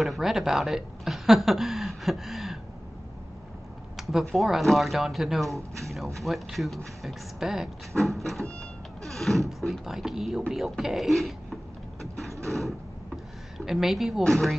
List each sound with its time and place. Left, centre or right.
0.0 s speech: centre
3.9 s a sound: centre
4.4 s speech: centre
5.5 s speech: right
6.2 s speech: centre
7.9 s cat: centre
9.5 s speech: centre
12.2 s a sound: right
12.4 s a sound: centre
13.7 s speech: centre
14.2 s speech: centre